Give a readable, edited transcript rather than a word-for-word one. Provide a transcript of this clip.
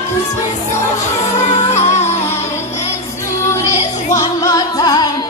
'Cause we're so high. Let's do this one more time.